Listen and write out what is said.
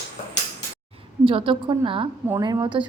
যতক্ষণ না মনের মতো।